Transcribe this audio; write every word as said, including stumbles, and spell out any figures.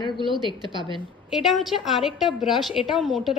গুলোও দেখতে পাবেন। এটা হচ্ছে আরেকটা ব্রাশ, এটাও মোটর।